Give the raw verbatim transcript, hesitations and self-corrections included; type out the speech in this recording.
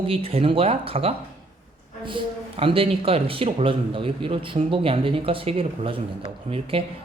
되는 거야? 가가? 안 돼요. 안 되니까 이렇게 C로 골라주면 된다고. 이렇게 이런 중복이 안 되니까 세 개를 골라주면 된다고. 그럼 이렇게.